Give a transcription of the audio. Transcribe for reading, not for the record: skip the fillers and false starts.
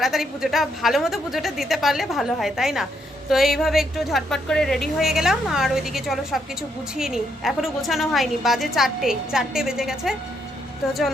তাড়াতাড়ি পুজোটা ভালো মতো পুজোটা দিতে পারলে ভালো হয়, তাই না? তো এইভাবে একটু ঝটপট করে রেডি হয়ে গেলাম। আর ওইদিকে চলো সব কিছু গুছিয়ে নিই, এখনও গোছানো হয়নি, বাজে 4টে বেজে গেছে। তো চলো।